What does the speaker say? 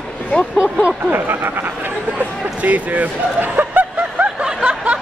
Cheese, dude.